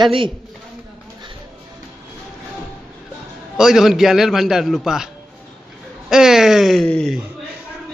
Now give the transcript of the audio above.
জানি ওই দেখুন জ্ঞানের ভান্ডার লুপা। এই।